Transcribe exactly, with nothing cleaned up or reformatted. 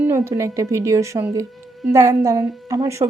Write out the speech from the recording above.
নতুন একটা ভিডিওর সঙ্গে। দাঁড়ান দাঁড়ান, আমার।